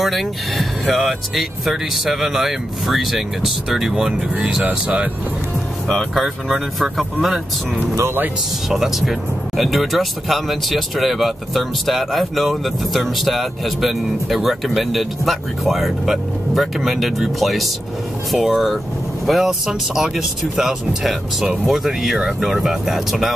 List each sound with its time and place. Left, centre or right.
0.0 s speech: centre
3.9 s speech: centre
6.1 s speech: centre